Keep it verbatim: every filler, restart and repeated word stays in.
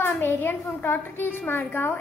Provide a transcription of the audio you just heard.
I'm Arian from Taught to Teach Margao.